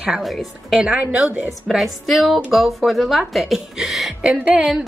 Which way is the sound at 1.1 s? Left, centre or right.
Right.